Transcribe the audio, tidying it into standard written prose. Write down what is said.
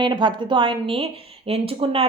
భక్తితో ఆయన్ని ఎంచుకున్నారు.